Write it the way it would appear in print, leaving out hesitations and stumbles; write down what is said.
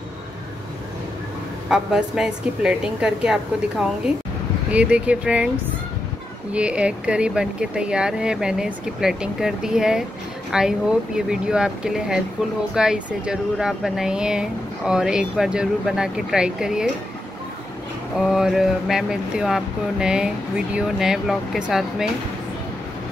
अब बस मैं इसकी प्लेटिंग करके आपको दिखाऊंगी। ये देखिए फ्रेंड्स, ये एग करी बनके तैयार है। मैंने इसकी प्लेटिंग कर दी है। I hope ये वीडियो आपके लिए हेल्पफुल होगा। इसे ज़रूर आप बनाइए और एक बार ज़रूर बना के ट्राई करिए। और मैं मिलती हूँ आपको नए वीडियो नए ब्लॉग के साथ में।